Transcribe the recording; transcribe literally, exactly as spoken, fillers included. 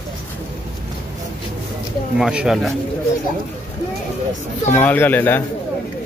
माशाल्लाह कमाल का लेला है।